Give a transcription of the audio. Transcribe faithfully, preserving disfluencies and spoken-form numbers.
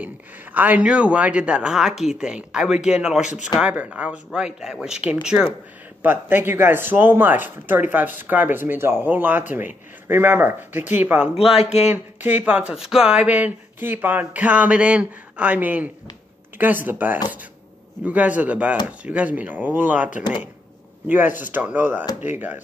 I knew when I did that hockey thing, I would get another subscriber, and I was right. That wish came true. But thank you guys so much for thirty-five subscribers. It means a whole lot to me. Remember to keep on liking, keep on subscribing, keep on commenting. I mean, you guys are the best. You guys are the best. You guys mean a whole lot to me. You guys just don't know that, do you guys?